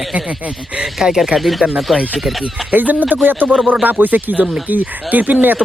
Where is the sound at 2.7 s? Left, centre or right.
Right.